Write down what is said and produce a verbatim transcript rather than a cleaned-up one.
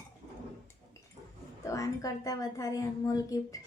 તો આન કરતાં વધારે અનમોલ ગિફ્ટ.